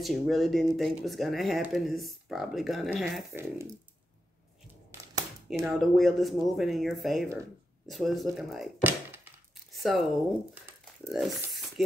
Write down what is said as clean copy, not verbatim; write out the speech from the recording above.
You really didn't think was going to happen is probably going to happen. You know, the wheel is moving in your favor. That's what it's looking like. So let's get